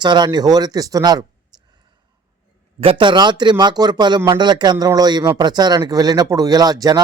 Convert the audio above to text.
ప్రచారాన్ని హోరెత్తిస్తున్నారు. గత రాత్రి మాకవరపాలెం మండల కేంద్రంలో ఈమె ప్రచారానికి వెళ్ళినప్పుడు ఇలా జనాలు.